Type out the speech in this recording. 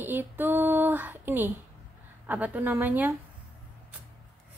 Itu ini apa tuh namanya?